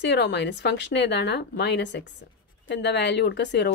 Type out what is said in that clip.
Zero minus. Function ഏതാണ്? Minus X. എന്താ value കൊടുക്കുക? സീറോ.